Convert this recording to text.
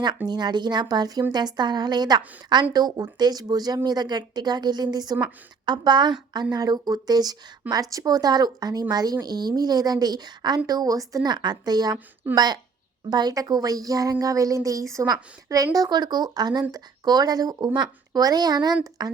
నేను అడిగిన పర్ఫ్యూమ్ తెస్తారా లేదా అంటూ ఉత్తేజ్ భుజం మీద గట్టిగా గిల్లింది సుమ. అబ్బా అన్నాడు ఉత్తేజ్. మర్చిపోతారు అని మరీ ఏమీ లేదండి అంటూ వస్తున్న అత్తయ్య బయటకు వయ్యారంగా వెళ్ళింది సుమ. రెండో కొడుకు అనంత్, కోడలు ఉమ. ఒరే అనంత్.